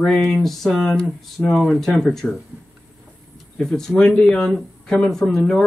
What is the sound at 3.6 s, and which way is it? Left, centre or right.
Speech, centre.